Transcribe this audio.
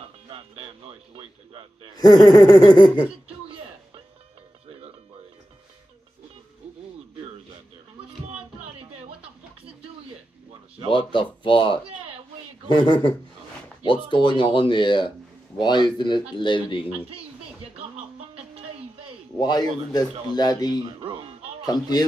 Goddamn noise to wake the goddamn. What's it to you? Say, listen, buddy. Whose beer is that there? What's my bloody beer? What the fuck's it to you? You want to sell What the fuck? Yeah, where you going? What's going on there? Why isn't it loading? A TV. You got a fucking TV. Why isn't this bloody computer?